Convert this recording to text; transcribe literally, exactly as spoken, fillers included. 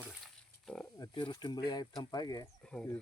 ಅತಿವೃಷ್ಟಿ ಮಳೆ ಆಗಿ ತಂಪಾಗಿ.